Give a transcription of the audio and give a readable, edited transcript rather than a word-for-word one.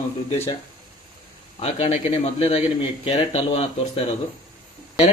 ಒಂದು ಉದ್ದೇಶ. ಆ ಕಾರಣಕ್ಕೇ ಮೊದಲನೇದಾಗಿ ನಿಮಗೆ ಕ್ಯಾರೆಟ್ ಹಲ್ವಾನ ತೋರಿಸ್ತಾ ಇರೋದು.